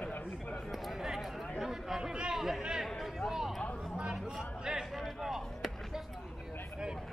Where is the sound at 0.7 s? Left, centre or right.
Centre.